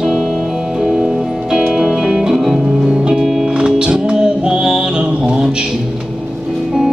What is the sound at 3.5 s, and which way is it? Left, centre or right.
Music, centre.